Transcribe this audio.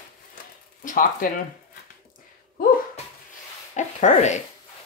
Talking. Whew, that's pretty.